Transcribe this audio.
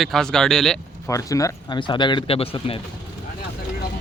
खास गाडी आले फॉर्च्युनर. आम्ही साध्या गाडीत काय बसत नाहीत.